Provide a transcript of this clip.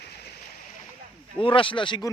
Oras la sigun.